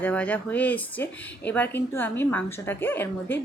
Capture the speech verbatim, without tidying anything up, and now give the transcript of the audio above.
ভাজা হয়ে এসছে। এবার কিন্তু আমি মাংসটাকে এর মধ্যে।